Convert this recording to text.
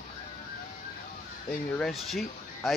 And your rent's cheap. I